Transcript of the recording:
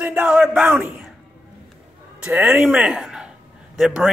Dollar bounty to any man that brings.